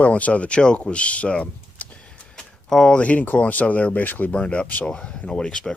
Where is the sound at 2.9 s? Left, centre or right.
Left.